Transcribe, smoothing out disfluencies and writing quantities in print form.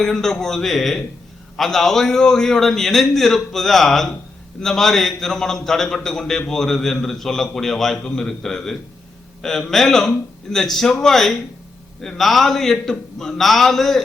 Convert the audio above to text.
வருகின்ற பொழுது அந்த அவயோகியுடன் இணைந்து இருப்பதால் இந்த மாதிரி திருமணம் தடைப்பட்டு கொண்டே போகிறது என்று சொல்லக்கூடிய வாய்ப்பும் இருக்கிறது. மேலும் இந்த செவ்வாய் 4 8 4.